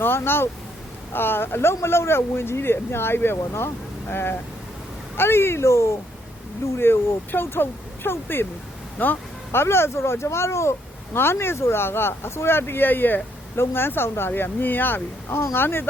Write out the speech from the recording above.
နော်နောက်အလုပ်မလုပ်တဲ့ဝန်ကြီးတွေအများကြီးပဲပေါ့နော်။အဲ့ဒီလိုလူတွေကိုဖြုတ်ထုတ်ဖြုတ်သင့်ပြီနော်။ဘာဖြစ်လို့လဲဆိုတော့ကျမတို့5နှစ်ဆိုတာကအစိုးရတရပ်ရဲ့လုပ်ငန်းဆောင်တာတွေကမြင်ရပြီ။အော်5နှစ်။